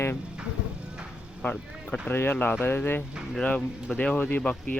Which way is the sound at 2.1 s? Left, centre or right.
Left.